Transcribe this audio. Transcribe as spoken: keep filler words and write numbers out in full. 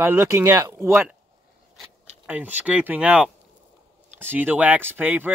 By looking at what I'm scraping out. See the wax paper?